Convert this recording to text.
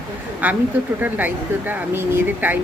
আমি তো টোটাল দায়িত্বটা আমি নিয়ে টাইম।